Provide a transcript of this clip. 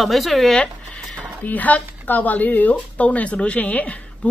မိတ်ဆွေရဲ့ဒီ hard cover လေးတွေကိုသုံးနေဆိုလို့ရှိရင်။